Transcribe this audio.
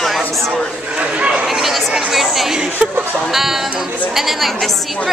Arms. I can do this kind of weird thing. And then like a secret.